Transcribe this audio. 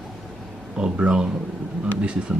Or brown. This is a